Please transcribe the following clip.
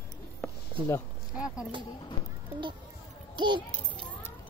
लो। का करबे रे?